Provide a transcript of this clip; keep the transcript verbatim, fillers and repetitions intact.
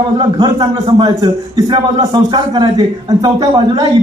बाजूला घर चांगलं सांभाळायचं, तिसऱ्या बाजूला संस्कार करायचे आणि चौथ्या बाजूला.